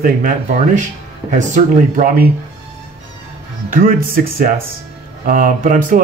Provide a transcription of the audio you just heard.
Matte varnish has certainly brought me good success, but I'm still